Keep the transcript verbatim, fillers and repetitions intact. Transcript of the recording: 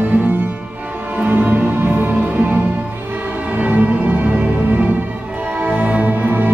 (no speech)